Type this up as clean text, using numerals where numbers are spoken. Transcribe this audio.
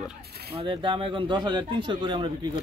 আমাদের দাম এখন 10,300 করে আমরা বিক্রি করছি।